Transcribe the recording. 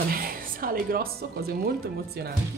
Sale grosso, cose molto emozionanti.